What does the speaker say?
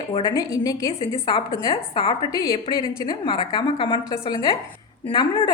உடனே இன்றைக்கே செஞ்சு சாப்பிடுங்க. சாப்பிட்டுட்டு எப்படி இருந்துச்சுன்னு மறக்காமல் கமெண்ட்ஸில் சொல்லுங்கள். நம்மளோட.